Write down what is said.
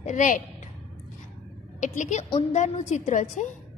Rate એટલે કે ઉંદરનું ચિત્ર છે.